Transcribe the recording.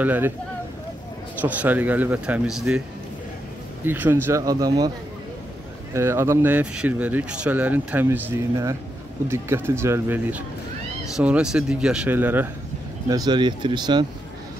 Küçələri çox səliqəli və təmizdir. İlk öncə adam nəyə fikir verir? Küçələrin təmizliyinə, bu diqqəti cəlb eləyir. Sonra isə digər şeylərə nəzər yetirirsən.